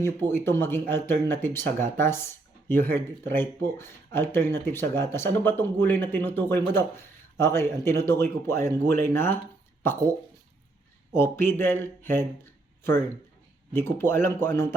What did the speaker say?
Nyo po ito maging alternative sa gatas. You heard it right po. Alternative sa gatas. Ano ba tong gulay na tinutukoy mo, Doc? Okay, ang tinutukoy ko po ay ang gulay na pako o fiddlehead fern. Di ko po alam kung anong